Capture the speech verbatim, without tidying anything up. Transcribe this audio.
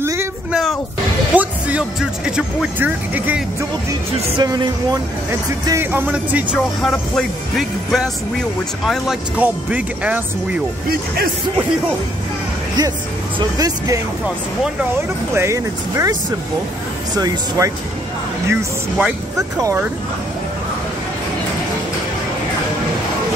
Live now. What's up, dudes? It's your boy Dirk, aka Double D two seven eight one, and today I'm gonna teach y'all how to play Big Bass Wheel, which I like to call Big Ass Wheel. Big S Wheel! Yes, so this game costs one dollar to play, and it's very simple. So you swipe, you swipe the card.